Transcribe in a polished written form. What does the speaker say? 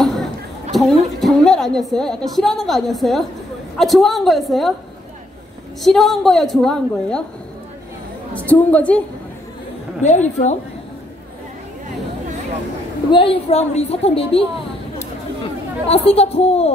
경멸 아니었어요? 약간 싫어하는 거 아니었어요? 아, 좋아한 거였어요? 싫어한 거예요? 좋아한 거예요? 좋은 거지? Where are you from? Where are you from? 우리 사탕 baby? 아, 싱가포르.